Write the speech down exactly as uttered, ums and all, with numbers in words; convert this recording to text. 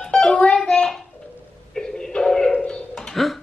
Who is it? It's me, Adams.